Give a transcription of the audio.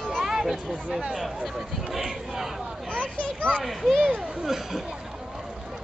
Principals list? Okay. She got two.